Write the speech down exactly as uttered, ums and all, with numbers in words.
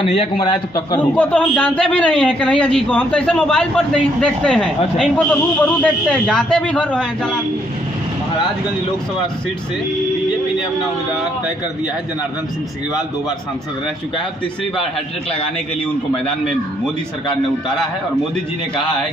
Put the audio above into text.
कन्हैया कुमार आए तो टक्कर उनको तो हम जानते भी नहीं है कन्हैया जी को, हम तो ऐसे मोबाइल पर देखते हैं। अच्छा। इनको तो रूबरू देखते हैं, जाते भी घर हैं चला। महाराजगंज लोकसभा सीट से बीजेपी ने अपना उम्मीदवार तय कर दिया है। जनार्दन सिंह सिग्रीवाल दो बार सांसद रह चुका है, तीसरी बार हैट्रिक लगाने के लिए उनको मैदान में मोदी सरकार ने उतारा है और मोदी जी ने कहा है।